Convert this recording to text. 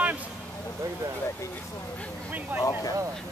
Okay.